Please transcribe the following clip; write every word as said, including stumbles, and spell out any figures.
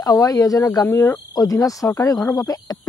আৱাস যোজনা গ্ৰামীণৰ অধীনত চৰকাৰী ঘৰৰ বাবে।